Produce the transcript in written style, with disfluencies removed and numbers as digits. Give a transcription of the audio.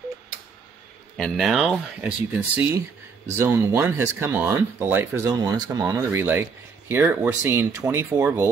And now, as you can see, zone 1 has come on. The light for zone 1 has come on on the relay. Here we're seeing 24 volts.